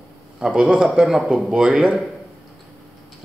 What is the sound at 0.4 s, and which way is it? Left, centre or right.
Speech, centre.